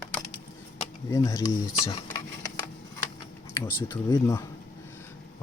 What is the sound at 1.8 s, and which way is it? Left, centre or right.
Speech, left.